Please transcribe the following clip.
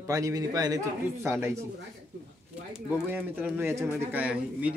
पाणी बिनी पाय नाही तर तूच सांडायची. बघूया मित्रांनो, याच्यामध्ये काय आहे. मी.